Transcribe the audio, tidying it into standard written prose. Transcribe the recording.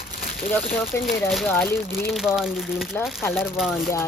ఇది ఒకటి open చేయరాజు. Olive green బాగుంది, దీంట్లో కలర్ బాగుంది.